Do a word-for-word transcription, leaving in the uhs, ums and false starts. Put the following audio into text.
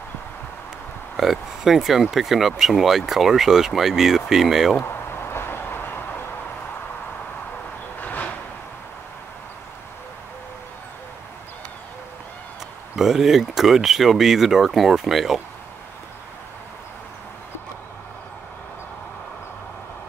I think I'm picking up some light color, so this might be the female. But it could still be the dark morph male.